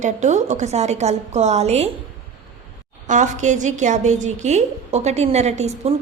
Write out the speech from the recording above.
ఒకసారి కలుపుకోవాలి. Half KG క్యాబేజీకి 1.5 tea spoon.